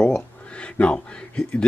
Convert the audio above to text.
Now,